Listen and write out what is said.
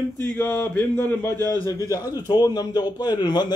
뱀띠가 뱀날을 맞이해서 그저 아주 좋은 남자 오빠를 만나.